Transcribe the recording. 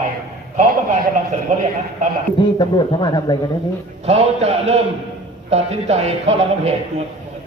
เขาต้องการกำลังเสริมเขาเรียกนะตามหลัก พี่ตำรวจเขามาทำอะไรกันเนี่ยพี่ เขาจะเริ่มตัดสินใจเข้าระงับเหตุ